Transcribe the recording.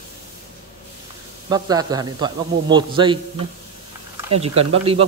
Bác ra cửa hàng điện thoại bác mua một dây nhé. Em chỉ cần bác đi bác.